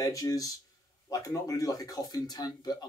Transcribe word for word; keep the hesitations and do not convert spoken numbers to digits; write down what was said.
Edges. Like, I'm not gonna do like a coffin tank, but I'm